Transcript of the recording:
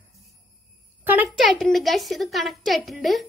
Connect ആയിട്ടുണ്ട് guys, ഇത് connect ആയിട്ടുണ്ട്.